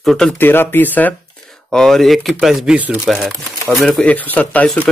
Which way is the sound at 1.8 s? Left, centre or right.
Centre.